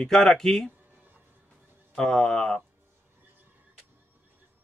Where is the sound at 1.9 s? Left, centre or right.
Centre.